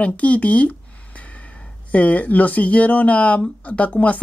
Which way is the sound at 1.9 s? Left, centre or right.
Left.